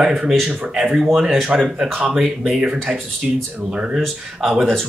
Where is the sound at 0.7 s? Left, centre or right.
Centre.